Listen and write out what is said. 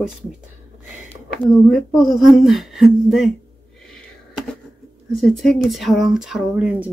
있습니다. 너무 예뻐서 샀는데 사실 책이 저랑 잘 어울리는지.